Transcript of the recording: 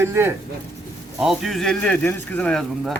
50. 650 deniz kızına yaz bunda.